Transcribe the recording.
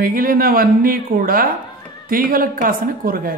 మిగిలినవన్నీ కూడా తీగలకు కాసిన కూరగాయలు.